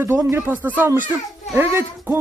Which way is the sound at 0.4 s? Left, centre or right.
Right.